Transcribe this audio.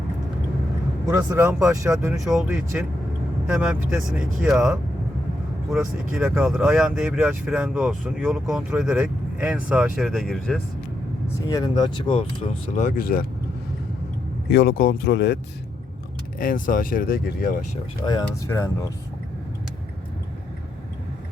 Burası rampa aşağı dönüş olduğu için hemen vitesini 2'ye al. Burası 2 ile kaldır. Ayağın debriyaj frende olsun. Yolu kontrol ederek en sağ şeride gireceğiz. Sinyalin de açık olsun Sıla. Güzel. Yolu kontrol et. En sağ şeride gir yavaş yavaş. Ayağınız frende olsun.